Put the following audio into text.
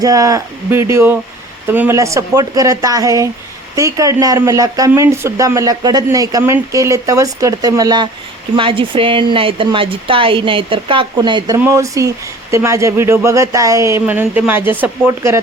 माझ्या व्हिडिओ तुम्ही मला सपोर्ट करत आहे ते कळणार मला. कमेंटसुद्धा मला कळत नाही. कमेंट केले तवच कळते मला की माझी फ्रेंड नाही तर माझी ताई नाही तर काकू नाही तर मावशी ते माझ्या व्हिडिओ बघत आहे म्हणून ते माझ्या सपोर्ट करत.